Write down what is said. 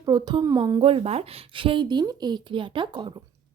প্রথম মঙ্গলবার সেই দিন এই ক্রিয়াটা করো।